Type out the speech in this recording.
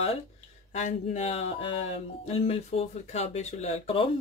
عندنا الملفوف، الكابيش ولا الكرنب.